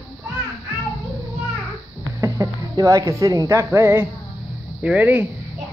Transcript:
You're like a sitting duck there. You ready? Yeah.